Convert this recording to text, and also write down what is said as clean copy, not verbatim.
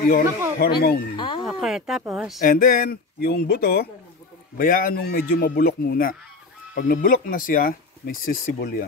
Your hormone. Okay, tapos? And then, yung buto, bayaan mong medyo mabulok muna. Pag nabulok na siya, may sisibol yan.